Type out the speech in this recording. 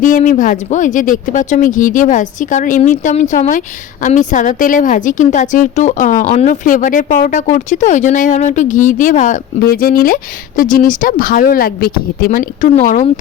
দিয়ে আমি ভাজবো। এই যে দেখতে পাচ্ছ আমি ঘি দিয়ে ভাজছি, কারণ এমনিতে আমি সাদা তেলে ভাজি, কিন্তু আজকে একটু অন্য ফ্লেভারের পরোটা করছি, তো ওই জন্য আমি ভাবলাম একটু ঘি দিয়ে ভেজে নিলে তো জিনিসটা ভালো লাগবে খেতে, মানে একটু নরম।